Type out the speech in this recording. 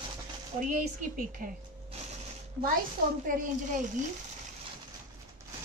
और ये इसकी पिक है। 2200 रुपये रेंज रहेगी।